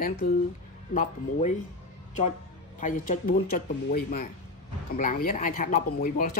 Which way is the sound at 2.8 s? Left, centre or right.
Left.